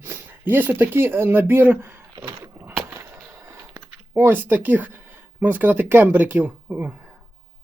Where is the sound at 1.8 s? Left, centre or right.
Right.